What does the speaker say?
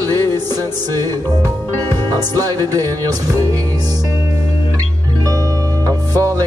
Senses. I'm sliding in your space. I'm falling.